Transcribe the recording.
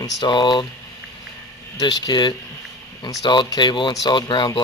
Installed dish kit, installed cable, installed ground block.